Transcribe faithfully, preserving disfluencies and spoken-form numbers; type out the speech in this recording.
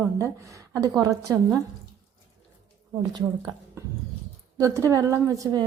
ഉണ്ട്, അത് കുറച്ചൊന്ന് ഒഴിച്ചു കൊടുക്കാം. ഇതൊത്തിരി വെള്ളം വെച്ച്.